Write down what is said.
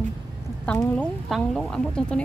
Tanglong, tanglong ambot to ni.